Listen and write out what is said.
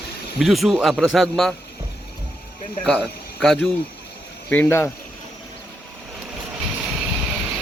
બીજું શું આ પ્રસાદમાં? કાજુ પેંડા.